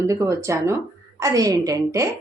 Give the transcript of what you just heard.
ముందుకు వచ్చాను. అది ఏంటంటే,